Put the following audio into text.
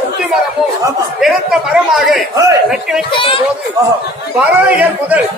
மரமும் பெருத்த மரமாக நட்டி வைக்கின்ற போது பறவைகள் முதல்.